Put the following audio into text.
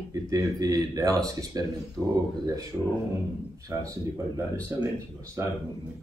E teve delas que experimentou, quer dizer, achou um chá assim, de qualidade excelente, gostaram muito.